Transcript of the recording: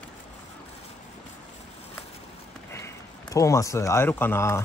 トーマス会えるかな。